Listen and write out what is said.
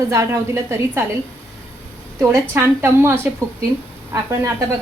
जाड राहू दिलं तरी चालेल, तेवढे छान टम्म असे फुगतील. आपण आता बघा.